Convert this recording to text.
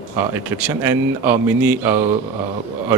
Attraction and many.